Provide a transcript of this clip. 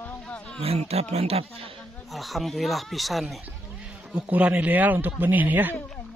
Mantap, mantap. Alhamdulillah pisan nih. Ukuran ideal untuk benih nih ya.